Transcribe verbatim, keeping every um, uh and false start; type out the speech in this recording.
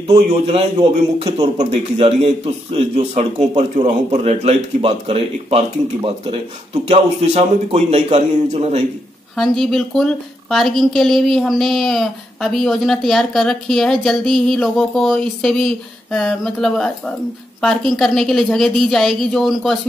दो योजनाएं जो अभी मुख्य तौर पर देखी जा रही हैं, एक तो जो सड़कों पर चौराहों पर रेड लाइट की बात करें, एक पार्किंग की बात करें, तो क्या उस दिशा में भी कोई नई कार्य योजना रहेगी? हाँ जी बिल्कुल, पार्किंग के लिए भी हमने अभी योजना तैयार कर रखी है। जल्दी ही लोगों को इससे भी आ, मतलब पार्किंग करने के लिए जगह दी जाएगी जो उनको।